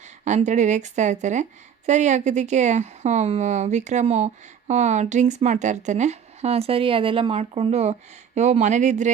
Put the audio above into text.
ಅಂಥೇಳಿ ರೇಗಿಸ್ತಾ ಇರ್ತಾರೆ. ಸರಿ, ಅದಕ್ಕೆ ವಿಕ್ರಮು ಡ್ರಿಂಕ್ಸ್ ಮಾಡ್ತಾ ಇರ್ತಾನೆ. ಸರಿ, ಅದೆಲ್ಲ ಮಾಡಿಕೊಂಡು, ಅಯ್ಯೋ ಮನೇಲಿದ್ದರೆ.